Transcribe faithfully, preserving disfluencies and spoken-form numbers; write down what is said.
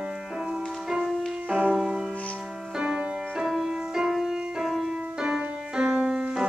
(no speech)